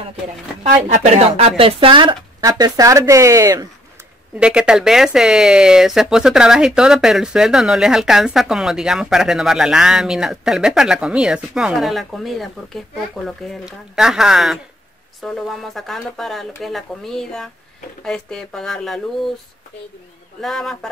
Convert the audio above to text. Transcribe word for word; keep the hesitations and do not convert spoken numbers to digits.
Ay, ah, perdón, a pesar, a pesar de, de que tal vez eh, su esposo trabaja y todo, pero el sueldo no les alcanza como, digamos, para renovar la lámina, tal vez para la comida, supongo. Para la comida, porque es poco lo que él gana. Ajá. Sí. Solo vamos sacando para lo que es la comida, este, pagar la luz, nada más para.